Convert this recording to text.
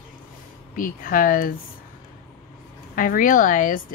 because I realized